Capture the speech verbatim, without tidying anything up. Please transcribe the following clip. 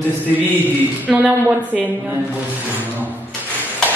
Queste viti non è un buon segno. Non è un buon segno, no.